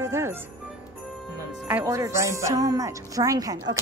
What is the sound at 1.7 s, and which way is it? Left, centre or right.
A woman's voice, centre.